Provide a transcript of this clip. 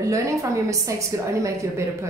Learning from your mistakes could only make you a better person.